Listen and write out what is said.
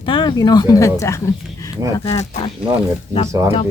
นะพี่น้องอาจารย์ แล้วก็ตัด นอนกับตี 2 รับจอบ